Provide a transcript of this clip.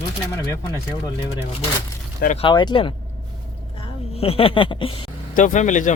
ને મને વેફરને સેવડો લેવરાવ્યો, બોલો, તારે ખાવા એટલે ને. તો ફેમિલી જો.